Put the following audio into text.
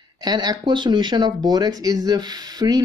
An aqueous solution of borax is freely